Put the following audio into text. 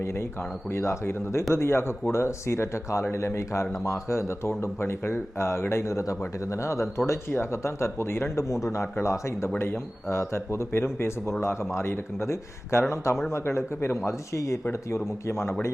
காணக்கூடியதாக இருந்தது. இறுதியாக கூட சீரற்ற காலநிலைமை காரணமாக இந்த தோண்டும் பணிகள் இடைநிறுத்தப்பட்டிருந்தன. அதன் தொடர்ச்சியாகத்தான் தற்போது 2-3 நாட்களாக இந்த விடயம் தற்போது பெரும் பேசுபொருளாக மாறியிருக்கின்றது. காரணம், தமிழ் மக்களுக்கு பெரும் அதிர்ச்சியை ஏற்படுத்திய ஒரு முக்கியமான விடயம்.